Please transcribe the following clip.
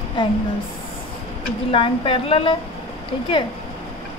angles, क्योंकि line parallel है, ठीक है।